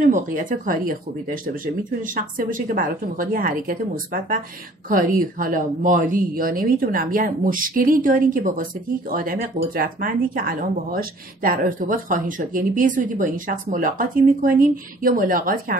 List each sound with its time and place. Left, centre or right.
0.0 s speech: right